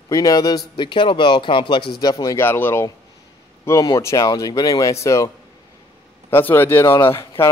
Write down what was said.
But you know, the kettlebell complexes definitely got a little more challenging. But anyway, so that's what I did on a kind